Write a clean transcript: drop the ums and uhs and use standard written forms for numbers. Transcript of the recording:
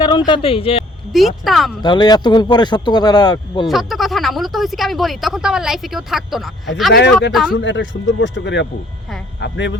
কারণটাতেই যে দিতাম। তাহলে এতক্ষণ পরে সত্য কথাটা বললেন। সত্য কথা না, মূলত হয়েছে কি আমি বলি, তখন তো আমার লাইফে কেউ থাকতো না। আমি আচ্ছা যাই হোক, ভাবতাম একটা সুন্দর প্রশ্ন করি আপু। হ্যাঁ। আপনি।